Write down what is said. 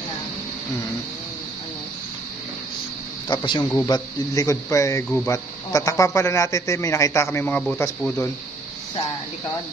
Na, ano. Tapos yung gubat, yung likod pa eh, gubat. Oo. Tatakpan pala natin, eh, may nakita kami mga butas po doon. Sa likod.